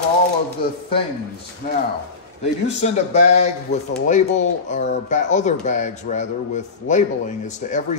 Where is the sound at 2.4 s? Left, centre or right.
Left.